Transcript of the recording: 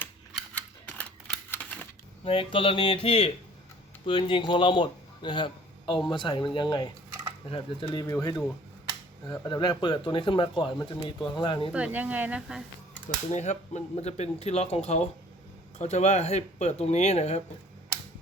ในกรณีที่ ปืนยิงของเราหมดนะครับ เอามาใส่มันยังไงนะครับเดี๋ยวจะรีวิวให้ดู นะครับอันดับแรกเปิดตัวนี้ขึ้นมาก่อน มันจะมีตัวข้างล่างนี้ เปิดยังไงนะคะ เปิดตรงนี้ครับ มันจะเป็นที่ล็อกของเขา เขาจะว่าให้เปิดตรงนี้นะครับ